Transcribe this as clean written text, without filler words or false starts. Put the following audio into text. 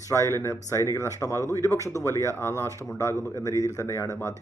ഇസ്രായേലിന് സൈനികർ നഷ്ടമാകുന്നു, ഇരുപക്ഷത്തും വലിയ ആനാഷ്ടമുണ്ടാകുന്നു എന്ന രീതിയിൽ തന്നെയാണ്.